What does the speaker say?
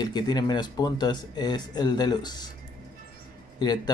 El que tiene menos puntos es el de luz.